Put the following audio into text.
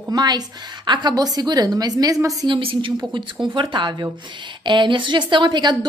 Mais, acabou segurando, mas mesmo assim eu me senti um pouco desconfortável. Minha sugestão é pegar